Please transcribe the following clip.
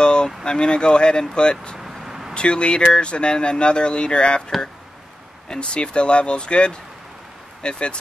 So I'm going to go ahead and put 2 liters and then another liter after and see if the level's good. If it's